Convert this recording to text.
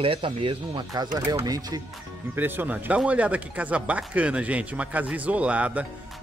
Completa mesmo, uma casa realmente impressionante. Dá uma olhada aqui, casa bacana, gente, uma casa isolada.